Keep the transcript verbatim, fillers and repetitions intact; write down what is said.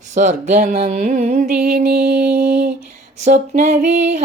സ്വർഗനന്ദിനി സ്വപ്നവിഹാരിണി.